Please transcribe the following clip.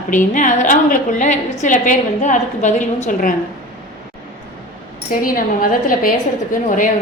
அப்படின்னு அவங்களுக்குள்ள சில பேர் வந்து அதுக்கு பதிலும் சொல்கிறாங்க. சரி, நம்ம மதத்தில் பேசுகிறதுக்குன்னு ஒரே ஒரு